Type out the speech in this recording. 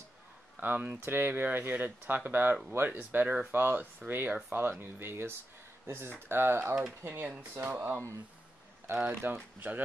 Today we are here to talk about what is better, Fallout 3 or Fallout New Vegas. This is our opinion, so don't judge.